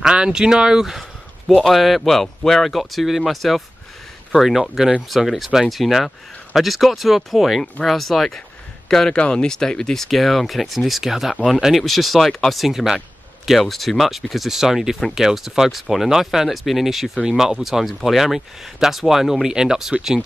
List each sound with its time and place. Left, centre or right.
0.0 s speech: right
1.7 s speech: centre
10.0 s speech: centre
17.2 s speech: centre